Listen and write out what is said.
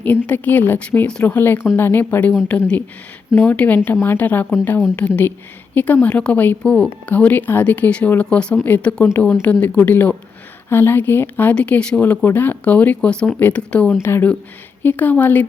ఇంతకీ లక్ష్మి స్పృహ లేకుండానే పడి ఉంటుంది. నోటి వెంట మాట రాకుండా ఉంటుంది. ఇక మరొక వైపు గౌరీ ఆదికేశవుల కోసం వెతుక్కుంటూ ఉంటుంది గుడిలో. అలాగే ఆదికేశవులు కూడా గౌరీ కోసం వెతుకుతూ ఉంటాడు. ఇక.